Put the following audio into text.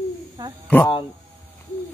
Ha? Ang.